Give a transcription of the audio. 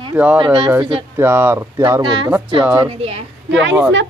तैयार है गाइस, तैयार तैयार बोलते हैं ना, तैयार। इसमें।